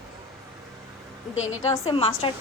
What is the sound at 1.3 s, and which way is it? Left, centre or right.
Speech, left.